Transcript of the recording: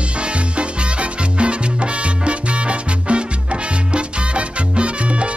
(no speech)